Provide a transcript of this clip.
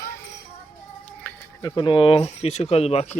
এখনও কিছু কাজ বাকি।